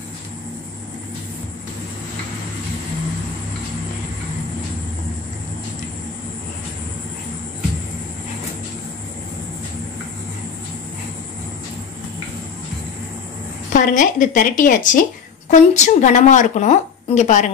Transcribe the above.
பாருங்க, இது திரட்டியாச்சு. கொஞ்சம் கனமாக இருக்கணும். இங்கே பாருங்க.